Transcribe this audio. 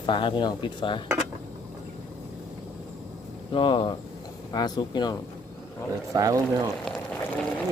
ฝาพี่น้องปิดฝา ล่อปลาสุกพี่น้องเปิดฝาเบิ่งพี่น้อง